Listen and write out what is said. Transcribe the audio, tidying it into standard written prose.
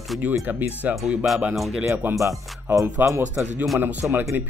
Tujui kabisa huyu baba anaongelea kwamba hawamfahamu Ustaz Juma na Musoma, lakini.